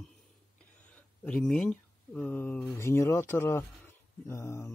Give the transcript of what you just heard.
Ремень генератора.